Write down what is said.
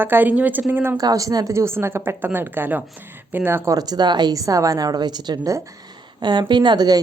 കരിഞ്ഞു വെച്ചിട്ടുണ്ടെങ്കിൽ നമുക്ക് ആവശ്യം നേരത്തെ ജ്യൂസിനൊക്കെ പെട്ടെന്ന് എടുക്കാമല്ലോ. പിന്നെ കുറച്ച് ഐസ് ആവാൻ അവിടെ വെച്ചിട്ടുണ്ട്. പിന്നെ അത് കഴിഞ്ഞ്.